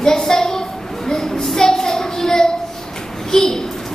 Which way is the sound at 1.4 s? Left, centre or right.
Centre.